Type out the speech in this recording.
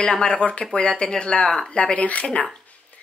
El amargor que pueda tener la berenjena.